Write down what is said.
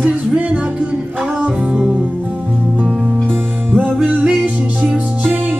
Is rent I couldn't afford. Well, relationships change.